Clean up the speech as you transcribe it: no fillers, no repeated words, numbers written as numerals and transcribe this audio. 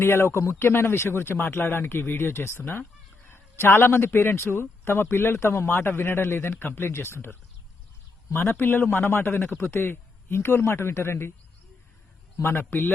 ఇలా ఒక ముఖ్యమైన విషయం గురించి మాట్లాడడానికి వీడియో చేస్తున్నా. చాలా మంది పేరెంట్స్ తమ పిల్లలు తమ మాట వినడం లేదని కంప్లైంట్ చేస్తుంటారు. మన పిల్లలు మన మాట వినకపోతే ఇంకెవరి మాట వింటారండి? మన పిల్లలు.